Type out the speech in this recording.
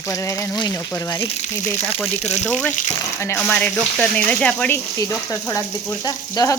પરવારે ને હુંય નો પરવારી. એ બે કાકો દીકરો દોવે અને અમારે ડૉક્ટરની રજા પડી તે ડૉક્ટર થોડાક દી પૂરતા 10.